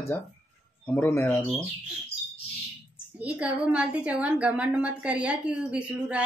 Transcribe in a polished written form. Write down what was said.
जा, हमरो मेहरारू हो। ई कबो मालती चौहान घमंड मत करिया कि विष्णु राय।